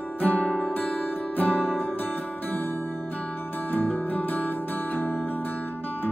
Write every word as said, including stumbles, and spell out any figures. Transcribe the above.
(no speech)